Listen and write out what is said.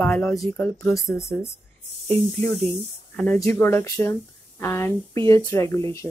Biological processes, including energy production and pH regulation.